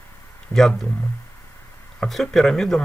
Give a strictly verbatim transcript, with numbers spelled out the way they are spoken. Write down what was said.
Я думаю. А цю піраміду.